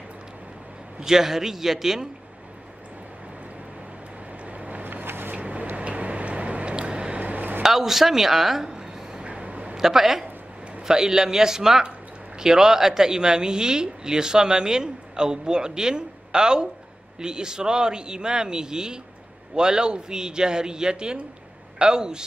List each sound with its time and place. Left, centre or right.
0.9 s speech: centre
4.5 s vehicle: right
4.8 s vehicle: right
5.3 s vehicle: right
5.8 s a sound: right
7.6 s speech: centre
8.7 s a sound: centre
9.2 s a sound: right
9.8 s a man's voice: centre